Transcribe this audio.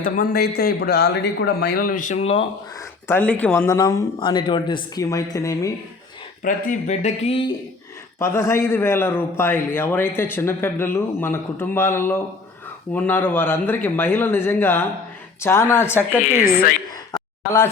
ఎంతమంది అయితే ఇప్పుడు ఆల్రెడీ కూడా మహిళల విషయంలో తల్లికి వందనం అనేటువంటి స్కీమ్ అయితేనేమి, ప్రతి బిడ్డకి 15,000 రూపాయలు ఎవరైతే చిన్న బిడ్డలు మన కుటుంబాలలో ఉన్నారో వారందరికీ మహిళలు నిజంగా చాలా చక్కటి చాలా.